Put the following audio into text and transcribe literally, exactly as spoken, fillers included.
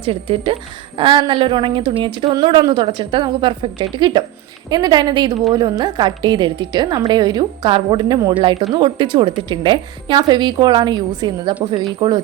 എടുത്തിട്ട് നല്ലൊരു ഉണങ്ങിയ തുണി വെച്ചിട്ട് ഒന്നുകൂടെ ഒന്ന് തുടച്ചെടുത്താൽ നമുക്ക് പെർഫെക്റ്റ് ആയിട്ട് കിട്ടും. എന്നിട്ട് അതിനകത്ത് ഇതുപോലെ ഒന്ന് കട്ട് ചെയ്തെടുത്തിട്ട് നമ്മുടെ ഒരു കാർഡ്ബോർഡിന്റെ മുകളിലായിട്ടൊന്ന് ഒട്ടിച്ചു കൊടുത്തിട്ടുണ്ട്. ഞാൻ ഫെവിക്കോളാണ് യൂസ് ചെയ്യുന്നത്. അപ്പോൾ ഫെവിക്കോൾ.